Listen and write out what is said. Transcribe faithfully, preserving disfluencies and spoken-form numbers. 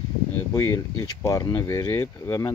Bu il ilk barını verib və mən.